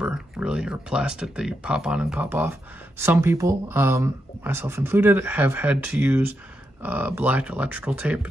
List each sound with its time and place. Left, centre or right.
0.0 s speech: centre